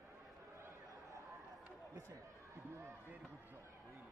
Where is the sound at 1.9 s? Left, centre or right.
Right.